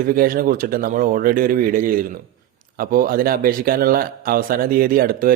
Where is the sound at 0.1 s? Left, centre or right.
Right.